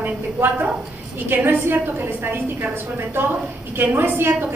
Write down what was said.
Cuatro, y que no es cierto que la estadística resuelve todo, y que no es cierto que